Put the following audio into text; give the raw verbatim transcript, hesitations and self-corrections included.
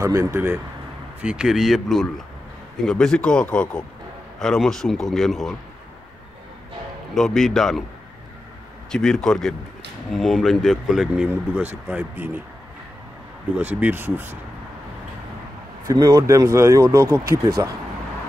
Xamante ne fii kër yi yëpp loolu la. Nga ba si kaw a kaw a kaw, xaaral ma sum ko ngeen xool. Ndox bi daanu ci biir corrugate bi, moom lañ dee collecte nii, mu dugga si pipe bii nii, dugga si biir suuf si. Fi mu dem sax yow doo ko kippe sax.